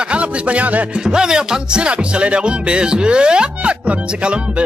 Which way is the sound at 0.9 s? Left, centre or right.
Centre.